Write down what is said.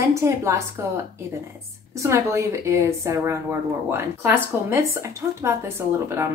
Vicente Blasco Ibanez. This one I believe is set around World War I. Classical Myths, I talked about this a little bit on